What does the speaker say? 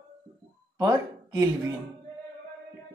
Per Kelvin.